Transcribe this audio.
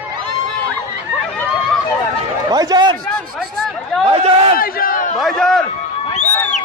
भाईजान, भाईजान, भाईजान।